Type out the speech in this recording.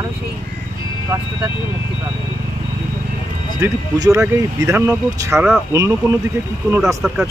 মানুষ এই কষ্টটা থেকে মুক্তি পাবে। দিদি, পুজোর আগে এই বিধাননগর ছাড়া অন্য কোনো দিকে কি কোনো রাস্তার কাজ?